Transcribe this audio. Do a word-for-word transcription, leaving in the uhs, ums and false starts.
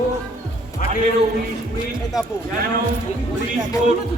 আঠেরো, উনিশ, কুড়ি যেন পুলিশ।